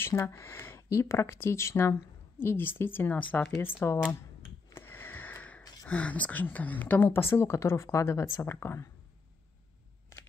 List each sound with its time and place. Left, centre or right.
0.3 s speech: left
4.7 s sniff: left
5.6 s a sound: left
5.9 s a woman's voice: centre; by 8.9 s left